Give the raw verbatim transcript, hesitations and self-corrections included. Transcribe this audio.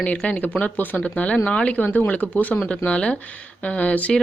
பண்ணியிருக்கேன் இன்றைக்கி புனர்பூசன்றதுனால. நாளைக்கு வந்து உங்களுக்கு பூசம்ன்றதுனால சீர.